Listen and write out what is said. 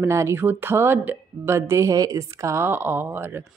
बना रही हूँ। थर्ड बर्थडे है इसका और।